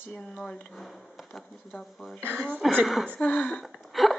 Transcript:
0. Так, не туда положила.